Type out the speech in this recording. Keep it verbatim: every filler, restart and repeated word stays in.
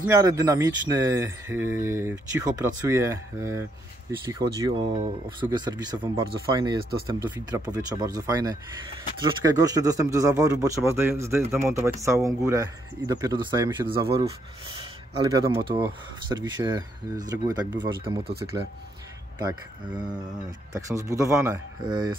W miarę dynamiczny, cicho pracuje. Jeśli chodzi o obsługę serwisową, bardzo fajny jest dostęp do filtra powietrza, bardzo fajny. Troszeczkę gorszy dostęp do zaworów, bo trzeba zdemontować całą górę i dopiero dostajemy się do zaworów. Ale wiadomo, to w serwisie z reguły tak bywa, że te motocykle tak, tak są zbudowane. Jest.